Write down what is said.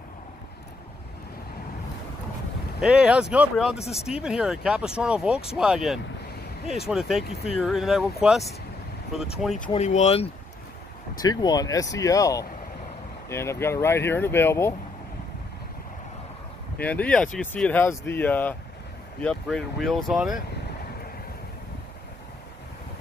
Hey, how's it going, Brian? This is Steven here at Capistrano Volkswagen. Hey, I just want to thank you for your internet request for the 2021 Tiguan SEL. And I've got it right here and available. And yeah, as you can see, it has the upgraded wheels on it.